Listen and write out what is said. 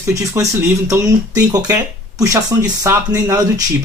Que eu tive com esse livro, então não tem qualquer puxação de saco nem nada do tipo.